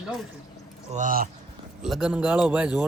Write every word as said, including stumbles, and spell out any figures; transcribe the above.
વાહ, લગન ગાળો ભાઈ જોર.